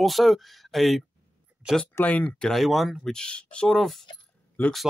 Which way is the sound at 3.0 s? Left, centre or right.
Centre.